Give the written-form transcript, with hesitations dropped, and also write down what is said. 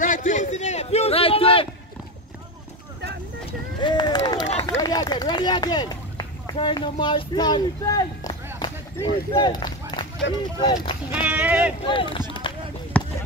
Right way. Right way. Hey, ready again, ready again. Turn the Marston. Defense. Defense. Defense. Defense.